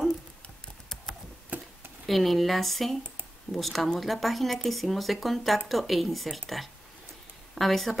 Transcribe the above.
En enlace buscamos la página que hicimos de contacto e insertar. A veces